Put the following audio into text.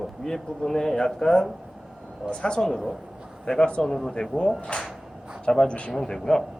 위에 부분에 약간 사선으로 대각선으로 대고 잡아주시면 되고요.